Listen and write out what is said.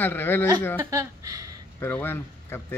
Al revés lo hice, va. Pero bueno, capté.